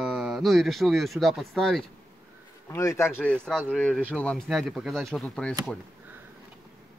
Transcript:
Ну и решил ее сюда подставить. Ну и также сразу же решил вам снять и показать, что тут происходит.